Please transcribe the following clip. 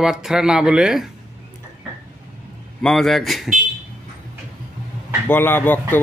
বার্তা না বলে মামা এক বলা বক্তব্য।